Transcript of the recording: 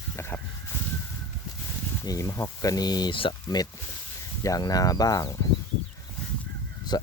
นะครับ มีมะฮอกกานีสะเม็ด ยางนาบ้าง